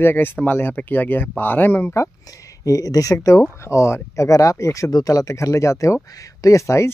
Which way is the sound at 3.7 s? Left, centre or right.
Left.